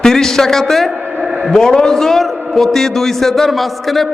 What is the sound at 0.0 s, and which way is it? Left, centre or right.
A man's voice, centre.